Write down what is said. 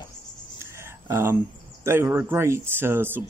They were a great sort of